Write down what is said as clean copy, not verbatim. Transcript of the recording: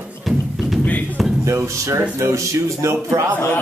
No shirt, no shoes, no problem.